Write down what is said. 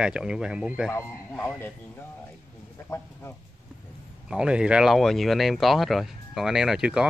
Chọn những về 24K. Mẫu đẹp nhìn nó nhìn bắt mắt không? Mẫu này thì ra lâu rồi, nhiều anh em có hết rồi. Còn anh em nào chưa có.